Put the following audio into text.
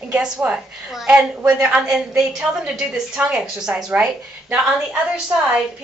And guess what? What? And when they're on, and they tell them to do this tongue exercise, right? Now on the other side,